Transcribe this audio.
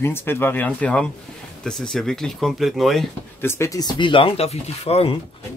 Queensbed-Variante haben. Das ist ja wirklich komplett neu. Das Bett ist wie lang, darf ich dich fragen?